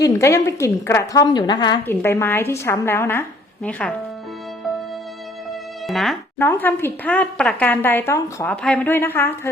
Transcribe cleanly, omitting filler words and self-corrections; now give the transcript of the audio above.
ลิ่นก็ยังเป็นกลิ่นกระท่อมอยู่นะคะ กลิ่นใบไม้ที่ช้ำแล้วนะนี่ค่ะ นะ น้องทำผิดพลาดประการใดต้องขออภัยมาด้วยนะคะเธอ